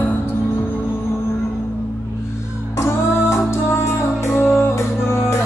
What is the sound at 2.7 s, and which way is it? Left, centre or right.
Music, left.